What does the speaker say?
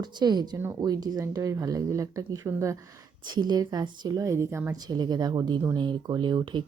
করছে, এই জন্য ওই ডিজাইনটা বেশ ভালো লাগছিল। একটা কি সুন্দর ছিলের কাজ ছিল। এদিকে আমার ছেলেকে দেখো দিদুনের কোলে উঠে।